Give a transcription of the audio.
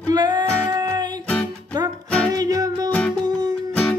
Play that high yellow moon.